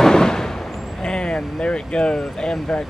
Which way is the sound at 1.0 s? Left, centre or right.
Left.